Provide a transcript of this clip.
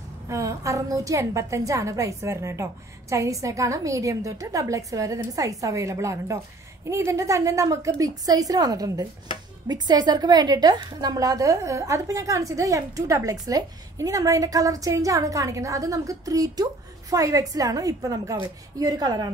685 ആണ് പ്രൈസ് വരുന്നത് കേട്ടോ. ചൈനീസ് നെക്കാണ്. മീഡിയം തൊട്ട് XXL വരെ ഇതിന്റെ സൈസ് അവൈലബിൾ ആണ് കേട്ടോ. ഇനി ഇതിന്റെ തന്നെ നമുക്ക് ബിഗ് സൈസിൽ വന്നിട്ടുണ്ട്. ബിഗ് സൈസർക്ക് വേണ്ടിയിട്ട് നമ്മളത് അതിപ്പോൾ ഞാൻ കാണിച്ചത് M to XXL. ഇനി നമ്മൾ അതിന്റെ കളർ ചേഞ്ച് ആണ് കാണിക്കുന്നത്. അത് നമുക്ക് 3 to 5XL ഇപ്പോൾ നമുക്ക് ഈ ഒരു കളറാണ്.